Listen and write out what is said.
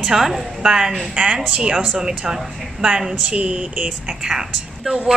Tone บัญ and ชี also mid tone. บัญชี is account. The